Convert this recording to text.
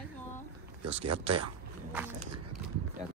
陽介やったやん。